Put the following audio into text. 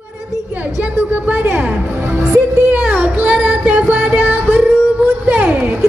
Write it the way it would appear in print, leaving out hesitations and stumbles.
Juara 3 jatuh kepada Cynthia Clara Tevada Berumute.